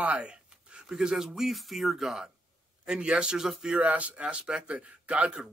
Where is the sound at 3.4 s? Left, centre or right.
Centre.